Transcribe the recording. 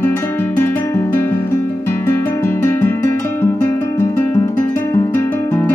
(no speech)